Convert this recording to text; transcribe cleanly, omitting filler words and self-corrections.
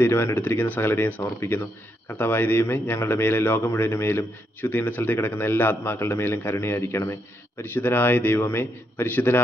തീരുമാനമെടുത്തിരിക്കുന്ന സകലരെയും സമർപ്പിക്കുന്നു. കർത്താവായ ദൈവമേ, ഞങ്ങളുടെ മേലും ലോകം മുഴുവനും മേലും ശുദ്ധീകരണ സ്ഥലത്ത് കിടക്കുന്ന എല്ലാ ആത്മാക്കളുടെ മേലും കരുണയായിരിക്കണമേ. പരിശുദ്ധനായ ദൈവമേ, പരിശുദ്ധനായ.